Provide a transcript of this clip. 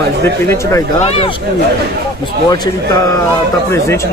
Independente da idade, acho que o esporte ele tá presente.